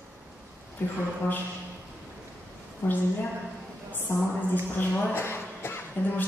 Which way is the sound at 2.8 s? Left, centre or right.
Left.